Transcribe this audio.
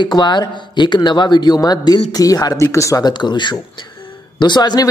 એકવાર એક નવા વિડીયોમાં દિલથી હાર્દિક સ્વાગત કરું છું. દોસ્તો, આજની